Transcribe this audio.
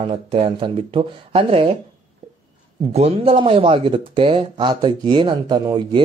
ಕಾಣುತ್ತೆ ಅಂತನ್ಬಿಟ್ಟು. ಅಂದರೆ ಗೊಂದಲಮಯವಾಗಿರುತ್ತೆ, ಆತ ಏನಂತಾನೋ.